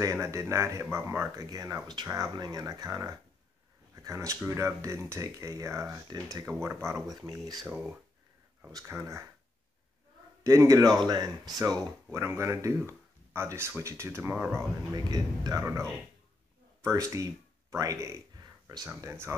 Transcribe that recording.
And I did not hit my mark again. I was traveling and I kind of screwed up. Didn't take a water bottle with me, so I was kind of didn't get it all in. So what I'm gonna do, I'll just switch it to tomorrow and make it, I don't know, Firsty Friday or something. So